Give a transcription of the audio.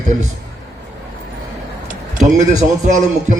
తెలుసు. 9 సంవత్సరాలు ముఖ్యమంత్రి.